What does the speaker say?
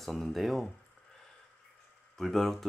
썼는데요. 물벼룩도.